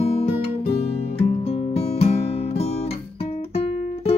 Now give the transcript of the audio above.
(no speech)